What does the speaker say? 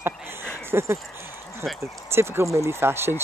Typical Millie fashion.